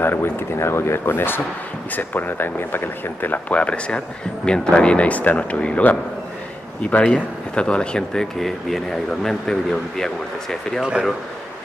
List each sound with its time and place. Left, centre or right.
0.0 s speech: left; by 10.8 s centre
10.8 s speech: centre